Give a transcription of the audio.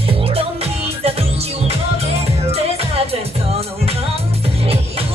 Kto mi zawrócił głowie w tę zakręconą noc?